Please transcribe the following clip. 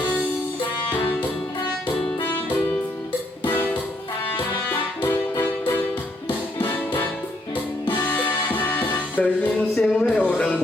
ได้ยินเสียงแว่วดัง